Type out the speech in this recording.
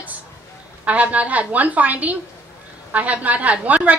I have not had one finding. I have not had one